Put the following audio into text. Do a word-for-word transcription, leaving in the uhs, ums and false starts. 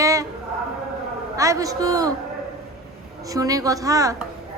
আয় পুষ্কু, শুনে কথা।